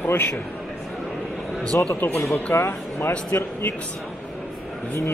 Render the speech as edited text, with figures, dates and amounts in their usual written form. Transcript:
Проще. Золото Тополь ВК, Мастер X.